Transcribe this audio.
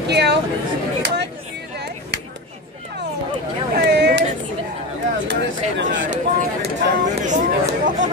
You. Let's do this. Yeah, lunacy tonight. Big time lunacy tonight.